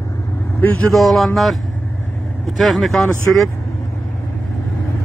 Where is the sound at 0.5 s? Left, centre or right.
Left.